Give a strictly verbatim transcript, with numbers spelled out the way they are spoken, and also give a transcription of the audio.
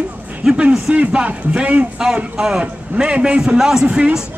You've been deceived by vain, um, uh, man-made philosophies.